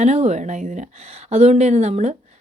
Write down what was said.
നനവ് വേണം ഇതിന്. അതുകൊണ്ട് തന്നെ നമ്മൾ